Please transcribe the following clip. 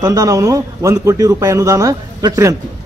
ತಂದಾನ ಅವನು 1 ಕೋಟಿ ರೂಪಾಯಿ ಅನುದಾನ ಕಟ್ರಿ ಅಂತ.